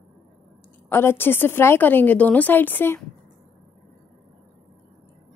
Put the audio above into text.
और अच्छे से फ्राई करेंगे दोनों साइड से।